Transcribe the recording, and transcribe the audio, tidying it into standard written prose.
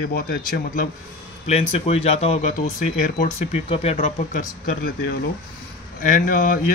बहुत अच्छे, मतलब प्लेन से कोई जाता होगा तो उससे एयरपोर्ट से पिकअप या ड्रॉप कर लेते हैं वो लोग। एंड ये।